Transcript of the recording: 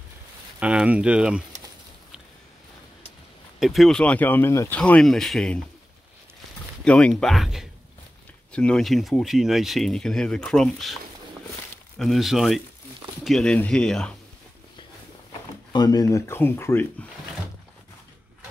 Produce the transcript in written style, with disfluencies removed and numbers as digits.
And it feels like I'm in a time machine going back to 1914-18. You can hear the crumps, and as I get in here, I'm in a concrete.